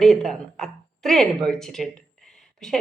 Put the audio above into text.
ഇതാണ്, അത്രയും അനുഭവിച്ചിട്ടുണ്ട്. പക്ഷെ.